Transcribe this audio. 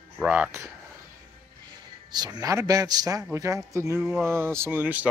Rock. So not a bad stop. We got the new, some of the new stuff.